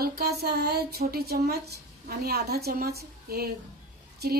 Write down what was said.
हल्का सा है छोटी चम्मच यानी आधा चम्मच ये चिली।